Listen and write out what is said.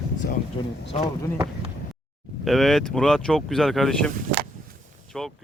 Sağ ol Johnny. Sağ ol Johnny. Evet Murat, çok güzel kardeşim. Çok.